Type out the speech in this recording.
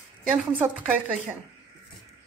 Yan 5 dqayeq kan.